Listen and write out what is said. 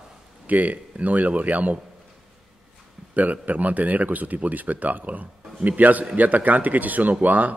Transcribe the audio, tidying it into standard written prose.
Che noi lavoriamo per mantenere questo tipo di spettacolo. Mi piace gli attaccanti che ci sono qua.